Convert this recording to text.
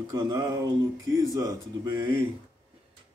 Canal Luquisa, tudo bem aí?